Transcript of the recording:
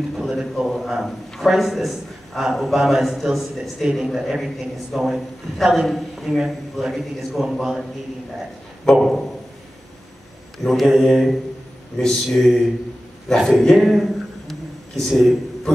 Political crisis, Obama is still stating that everything is going, telling the American people everything is going well in Haiti, that Bon, nou genyen Mesye Laferrière, ki se.